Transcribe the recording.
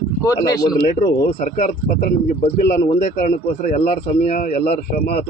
ಅಲ್ಲ, ಒಂದು ಲೆಟ್ರು ಸರ್ಕಾರದ ಪತ್ರ ನಿಮಗೆ ಬಂದಿಲ್ಲ ಅನ್ನೋ ಒಂದೇ ಕಾರಣಕ್ಕೋಸ್ಕರ ಎಲ್ಲರ ಸಮಯ, ಎಲ್ಲರ ಶ್ರಮ.